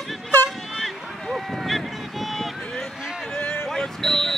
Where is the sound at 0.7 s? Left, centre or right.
Centre.